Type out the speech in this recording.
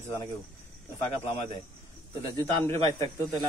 না কেউ ফাঁকাত লামাই দেয়। তাহলে যদি তানভীর বাইর থাকতো তাহলে।